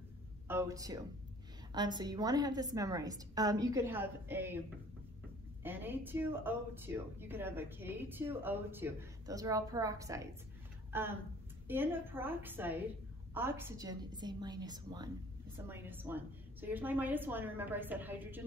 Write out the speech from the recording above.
O2. So you want to have this memorized. You could have a Na2O2. You could have a K2O2. Those are all peroxides. In a peroxide, oxygen is a -1. It's a -1. So here's my -1. Remember I said hydrogen